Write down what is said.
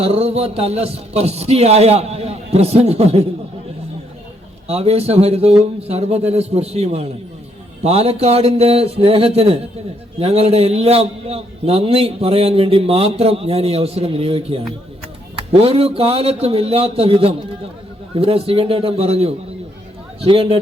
സർവതലസ്പർശിയായ പ്രസംഗമായിരുന്നു. ആവേശഭരിതവും സർവതല സ്പർശിയുമാണ്. പാലക്കാടിന്റെ സ്നേഹത്തിന് ഞങ്ങളുടെ എല്ലാം നന്ദി പറയാൻ വേണ്ടി മാത്രം ഞാൻ ഈ അവസരം വിനിയോഗിക്കുകയാണ്. ഒരു കാലത്തും ഇല്ലാത്ത വിധം ഇവിടെ ശ്രീകണ്ഠേട്ടൻ പറഞ്ഞു. ശ്രീകണ്ഠേട്ടൻ.